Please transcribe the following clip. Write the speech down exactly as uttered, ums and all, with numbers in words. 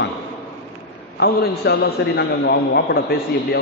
அவங்களும் இன்ஷா அல்லாஹ் சரி நாங்கள் அவங்க அவங்க வாப்பட பேசி எப்படியாவது.